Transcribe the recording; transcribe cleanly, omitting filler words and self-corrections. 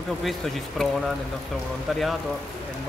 Proprio questo ci sprona nel nostro volontariato e